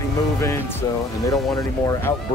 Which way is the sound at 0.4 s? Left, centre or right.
Centre.